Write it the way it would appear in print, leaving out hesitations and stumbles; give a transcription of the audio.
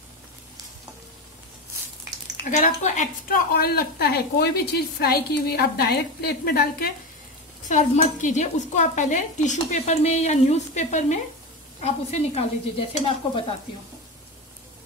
अगर आपको extra oil लगता है, कोई भी चीज़ फ्राई की हुई आप डायरेक्ट प्लेट में डाल के सर्व मत कीजिए, उसको आप पहले टिश्यू पेपर में या न्यूज़पेपर में आप उसे निकाल लीजिए, जैसे मैं आपको बताती हूँ।